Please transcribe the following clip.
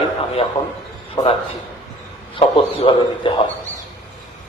আমি এখন শোনাচ্ছি শপথ কিভাবে নিতে হয়।